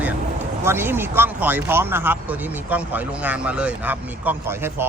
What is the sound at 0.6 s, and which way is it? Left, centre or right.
Speech, centre.